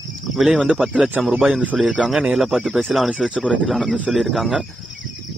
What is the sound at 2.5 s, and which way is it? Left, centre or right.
Speech, right.